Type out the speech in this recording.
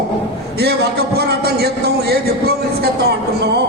ఏ వర్గ పోరాటం చేస్తాం, ఏ విప్లవం తీసుకొస్తాం అంటున్నామో.